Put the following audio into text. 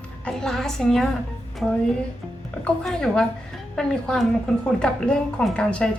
ATLAS อย่างเงี้ย เฮ้ย ก็ว่าอยู่ว่ามันมีความคุ้นๆกับเรื่องของการใช้